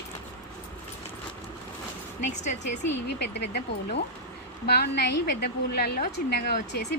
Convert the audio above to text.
Next వచ్చేసి ఇవి పెద్ద పెద్ద పూలు బాగున్నాయి. పెద్ద పూలల్లో చిన్నగా వచ్చేసి.